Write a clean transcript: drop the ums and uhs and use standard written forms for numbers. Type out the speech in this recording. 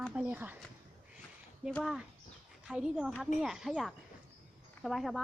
ามไปเลยค่ะ เรียกว่าใครที่จะมาพักเนี่ย ถ้าอยาก สบายๆ